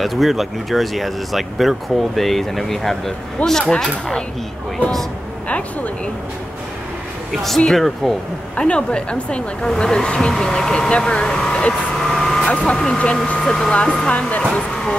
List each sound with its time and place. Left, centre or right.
0.0 s speech: centre
7.7 s speech: centre
8.5 s speech: centre
11.4 s vehicle: centre
13.0 s speech: left